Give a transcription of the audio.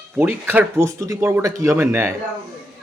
পরীক্ষার প্রস্তুতি পর্বটা কীভাবে নেয়?